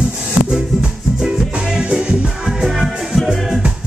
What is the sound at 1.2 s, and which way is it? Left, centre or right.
Music, centre.